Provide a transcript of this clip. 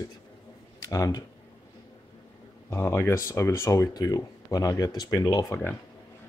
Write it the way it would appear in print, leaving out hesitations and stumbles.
it. And I guess I will show it to you when I get the spindle off again.